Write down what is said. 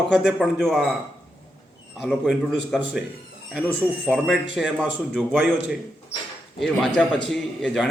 વખતે પણ જો આ લોકો ઇન્ટ્રોડ્યુસ કરશે, એનું શું ફોર્મેટ છે, એમાં શું જોગવાઈઓ છે, એ વાંચ્યા પછી એ જાણ્યા.